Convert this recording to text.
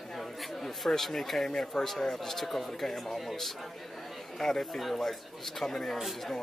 Your freshman came in first half, just took over the game almost. How'd that feel like just coming in and just doing